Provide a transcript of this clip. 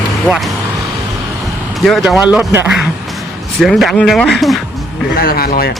ว้า เยอะจังว่ารถเนี่ย เสียงดังจังวะ อยู่ใต้สะพานลอยอ่ะ